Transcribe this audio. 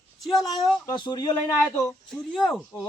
ચિયો લાયો? તો સૂર્યો લઈને આવ્યો તો. સૂર્યો?